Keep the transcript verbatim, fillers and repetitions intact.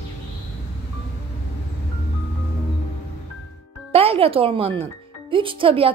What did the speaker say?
Belgrad Ormanı'nın üç tabiat